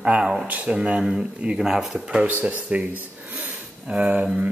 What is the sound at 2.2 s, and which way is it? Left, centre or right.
Speech, right.